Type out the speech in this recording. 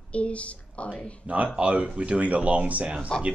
Is O. No, O, we're doing the long sound. So give